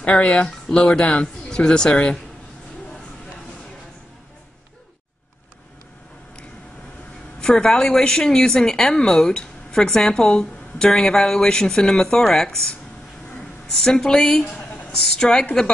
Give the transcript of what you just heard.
Area lower down through this area. For evaluation using M mode, for example, during evaluation for pneumothorax, simply strike the